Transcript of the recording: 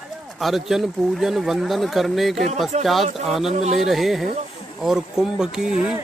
अर्चन पूजन वंदन करने के पश्चात आनंद ले रहे हैं और कुंभ की।